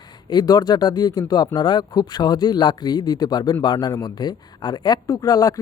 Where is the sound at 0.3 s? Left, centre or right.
Left.